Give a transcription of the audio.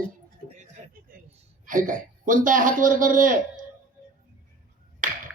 हाय काय? कोणता आहे? हात वर कर रे.